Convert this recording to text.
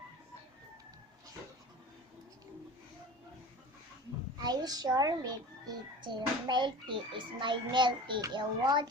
I sure milk tea, milk tea is my milk tea. You want.